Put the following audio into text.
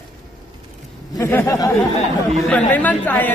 เหมือนไม่มั่นใจ